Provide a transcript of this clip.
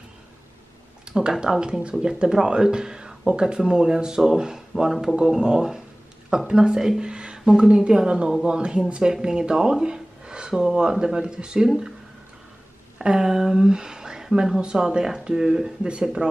Och att allting såg jättebra ut. Och att förmodligen så var den på gång att öppna sig. Hon kunde inte göra någon hinnsvepning idag. Så det var lite synd. Men hon sa det att det ser bra.